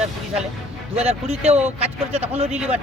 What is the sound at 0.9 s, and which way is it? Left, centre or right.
Speech, right.